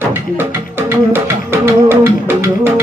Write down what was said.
(no speech)